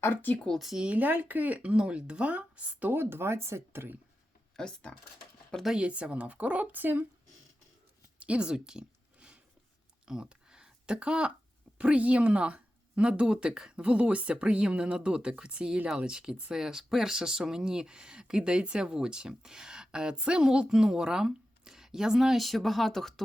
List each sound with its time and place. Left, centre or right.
0.0 s speech: left
0.9 s speech: right
2.9 s speech: right
4.5 s speech: centre
5.7 s speech: right
8.2 s speech: right
10.1 s a sound: centre
11.8 s speech: right; by 23.2 s centre